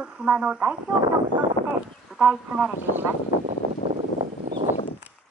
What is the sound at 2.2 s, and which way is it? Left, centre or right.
Speech, right.